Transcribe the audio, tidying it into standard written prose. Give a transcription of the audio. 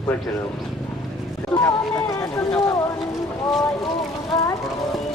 เพื่อเฉลิม ครับ